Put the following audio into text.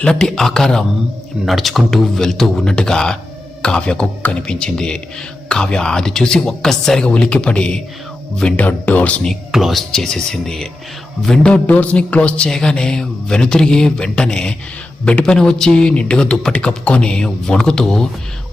తెల్లటి ఆకారం నడుచుకుంటూ వెళ్తూ ఉన్నట్టుగా కావ్యకు కనిపించింది. కావ్య అది చూసి ఒక్కసారిగా ఉలిక్కిపడి విండో డోర్స్ని క్లోజ్ చేసేసింది. విండో డోర్స్ని క్లోజ్ చేయగానే వెనుతిరిగి వెంటనే బెడ్ పైన వచ్చి నిండుగా దుప్పటి కప్పుకొని వణుకుతూ.